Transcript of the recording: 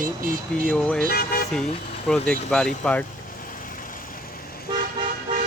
EPOC project বাড়ি part.